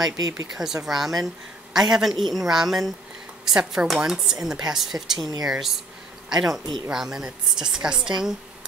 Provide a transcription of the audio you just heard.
Might be because of ramen. I haven't eaten ramen except for once in the past 15 years. I don't eat ramen. It's disgusting.